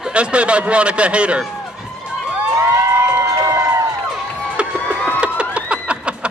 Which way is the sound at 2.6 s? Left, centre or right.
Right.